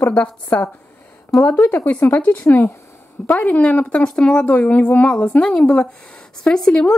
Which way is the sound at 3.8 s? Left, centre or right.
Centre.